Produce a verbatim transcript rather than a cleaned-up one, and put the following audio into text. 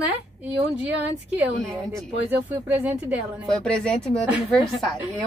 Né? E um dia antes que eu, né? E um dia. Depois eu fui o presente dela, né? Foi o presente meu de aniversário. Eu